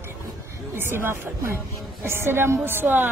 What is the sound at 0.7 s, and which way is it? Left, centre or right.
A woman's voice, right.